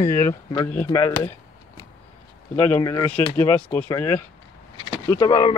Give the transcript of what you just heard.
Mír mögé mellé. Nagyon minőségi veszkós fenyő. Tudtam valami.